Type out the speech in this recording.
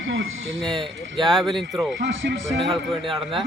പിന്നെ javelin throw പെണ്ണുങ്ങൾക്ക് വേണ്ടി നടന്ന.